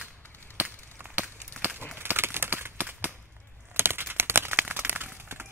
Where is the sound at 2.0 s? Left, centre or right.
Right.